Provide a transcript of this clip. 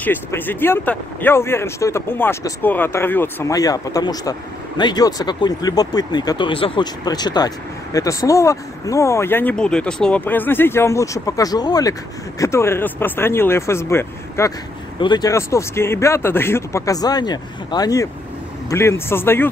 Честь президента. Я уверен, что эта бумажка скоро оторвется моя, потому что найдется какой-нибудь любопытный, который захочет прочитать это слово. Но я не буду это слово произносить, я вам лучше покажу ролик, который распространила ФСБ, как вот эти ростовские ребята дают показания, а они, блин, создают.